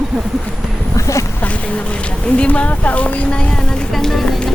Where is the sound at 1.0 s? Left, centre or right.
Left.